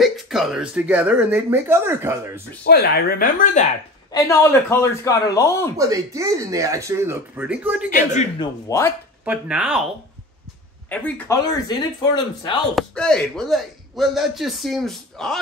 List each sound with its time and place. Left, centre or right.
0.0 s speech: centre
2.6 s speech: left
4.1 s speech: centre
5.8 s speech: centre
7.9 s a man's voice: left
8.6 s speech: centre
9.2 s speech: centre
10.9 s speech: centre
12.7 s speech: centre